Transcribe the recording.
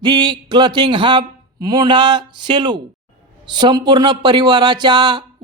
The clothing hub, Mondha, Selu. संपूर्ण परिवाराच्या.